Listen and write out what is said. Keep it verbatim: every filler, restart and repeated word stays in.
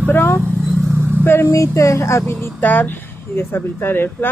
Pro. Permite habilitar y deshabilitar el flash.